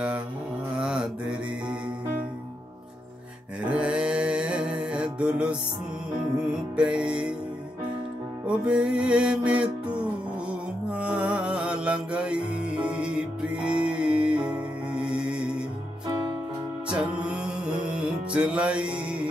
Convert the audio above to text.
ආදරේ. රෑ දොළොස් පැයේ ඔබේ නෙතු මා ළඟයි ප්‍රියේ. චංචලයි.